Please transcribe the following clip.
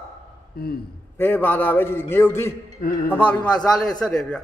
ဘယ်ဘာသာပဲကြည့် ငရုတ်သီး ဗမာပြည်မှာစားလဲဆက်တယ်ဗျ။